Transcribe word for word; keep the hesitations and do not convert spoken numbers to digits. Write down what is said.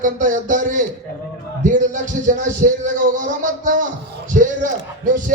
ಅಂತ ಹೆದ್ದಾರಿ. ದೀಡ್ ಲಕ್ಷ ಜನ ಸೇರಿದಾಗ ಹೋಗೋರ. ಮತ್ ನಾವ ಸೇರ ನೀವು.